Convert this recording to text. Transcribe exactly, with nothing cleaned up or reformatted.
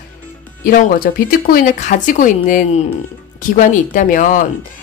이런 거죠. 비트코인을 가지고 있는 기관이 있다면.